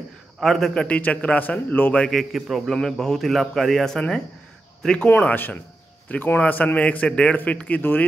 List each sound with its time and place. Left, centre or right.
0.4 s a man's voice: centre
0.8 s a man's voice: centre
2.0 s a man's voice: centre
5.2 s a man's voice: left